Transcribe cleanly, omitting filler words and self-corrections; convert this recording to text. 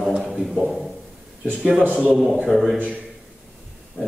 To people. Just give us a little more courage.